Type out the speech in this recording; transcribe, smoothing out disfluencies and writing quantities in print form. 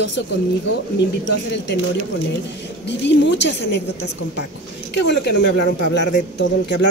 Conmigo, me invitó a hacer el Tenorio con él. Viví muchas anécdotas con Paco. Qué bueno que no me hablaron para hablar de todo lo que hablaron.